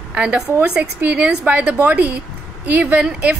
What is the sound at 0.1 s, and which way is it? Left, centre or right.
A woman's voice, centre.